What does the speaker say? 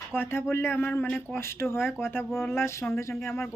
কথা বললে আমার মানে কষ্ট হয়, কথা বলার সঙ্গে সঙ্গে আমার।